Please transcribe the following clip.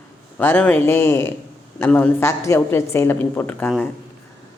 வர வழியிலே நம்ம வந்து factory outlet sale அப்படின்னு போட்டிருக்காங்க.